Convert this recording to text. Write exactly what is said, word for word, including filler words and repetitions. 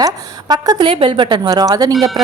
பக்கத்துலேயே bell button வரும், அதை நீங்கள்.